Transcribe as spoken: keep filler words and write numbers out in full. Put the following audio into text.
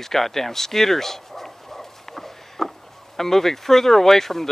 These goddamn skeeters. I'm moving further away from the